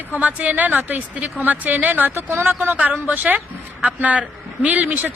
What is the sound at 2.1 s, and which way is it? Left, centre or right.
Speech, right.